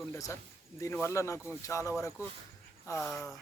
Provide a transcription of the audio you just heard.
ఉండే సార్. దీనివల్ల నాకు చాలా వరకు.